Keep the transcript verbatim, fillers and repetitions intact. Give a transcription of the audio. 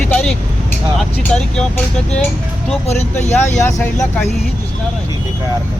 तारीख, आजची तारीख केव्हापर्यंत ते तोपर्यंत या या साईडला काहीही दिसणार नाही. ठीक आहे, काय हरकत.